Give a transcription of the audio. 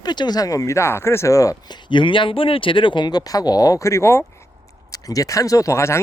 증상이 옵니다. 그래서 영양분을 제대로 공급하고 그리고 이제 탄소 도가장.